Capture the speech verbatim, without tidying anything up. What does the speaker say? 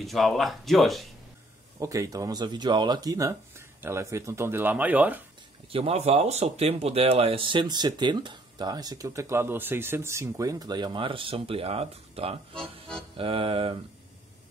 Videoaula de hoje. Ok, então vamos à videoaula aqui, né? Ela é feita no tom de Lá maior. Aqui é uma valsa, o tempo dela é cento e setenta, tá? Esse aqui é o teclado seiscentos e cinquenta da Yamaha, sampleado, tá? É...